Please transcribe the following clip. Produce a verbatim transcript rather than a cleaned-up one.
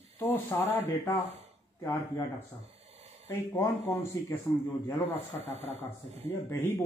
तो सारा डेटा तैयार किया डॉक्टर साहब, तो कौन कौन सी किस्म जो येलो रस्ट का टाकरा कर सकती है, वही।